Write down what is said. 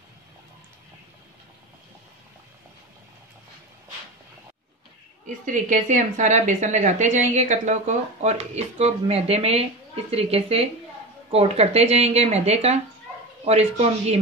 इस तरीके से हम सारा बेसन लगाते जाएंगे कतलों को और इसको मैदे में इस तरीके से कोट करते जाएंगे मैदे का, और इसको हम घी।